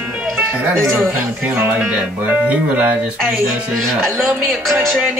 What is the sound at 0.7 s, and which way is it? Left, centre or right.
Music, right.